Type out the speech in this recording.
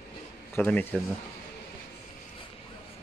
Кадам метиҳад.